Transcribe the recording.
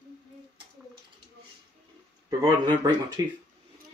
Provided I don't break my teeth.